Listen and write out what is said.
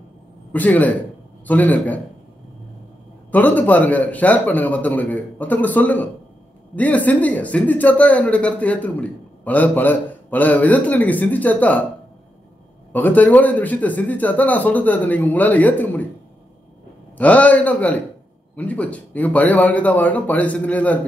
விஷயங்களை சொல்லின்னு இருக்கேன். தொடர்ந்து பாருங்க, ஷேர் பண்ணுங்க, மற்றவங்களுக்கு சொல்லுங்க. நீங்க சிந்திங்க, சிந்திச்சா தான் என்னுடைய கருத்தை ஏற்றுக்க முடியும். பல பல பல விதத்தில் நீங்கள் சிந்திச்சா தான், பகுத்தறிவோடு இந்த விஷயத்தை சிந்திச்சா தான் நான் சொல்றது அதை நீங்கள் உங்களால் ஏற்றுக்க முடியும். என்ன காலி முடிஞ்சு போச்சு. நீங்கள் பழைய வாழ்க்கை தான் வாழணும், பழைய சிந்தனையிலே தான் இருப்பீங்க.